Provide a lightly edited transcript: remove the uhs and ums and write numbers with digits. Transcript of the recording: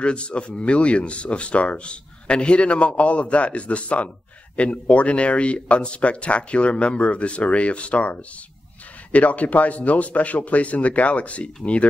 Hundreds of millions of stars. And hidden among all of that is the sun, an ordinary, unspectacular member of this array of stars. It occupies no special place in the galaxy, neither